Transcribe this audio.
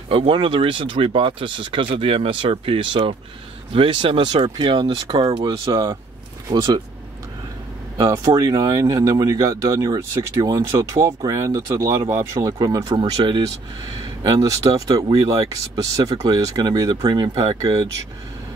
One of the reasons we bought this is because of the MSRP. So the base MSRP on this car was it 49, and then when you got done you were at 61. So 12 grand, that's a lot of optional equipment for Mercedes. And the stuff that we like specifically is going to be the premium package.